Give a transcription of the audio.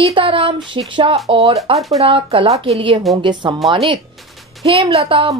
सीताराम शिक्षा और अर्पणा कला के लिए होंगे सम्मानित। हेमलता